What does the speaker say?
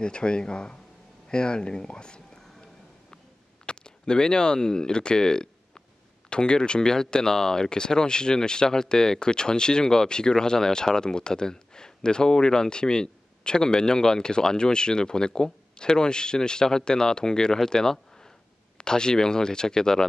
저희가 해야 할 일인 것 같습니다. 근데 매년 이렇게 동계를 준비할 때나 이렇게 새로운 시즌을 시작할 때 그 전 시즌과 비교를 하잖아요. 잘하든 못하든. 근데 서울이라는 팀이 최근 몇 년간 계속 안 좋은 시즌을 보냈고 새로운 시즌을 시작할 때나 동계를 할 때나 다시 명성을 되찾겠다라는.